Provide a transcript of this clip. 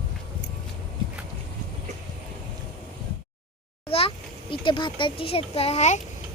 बघा, इथे भाताची शेत आहे.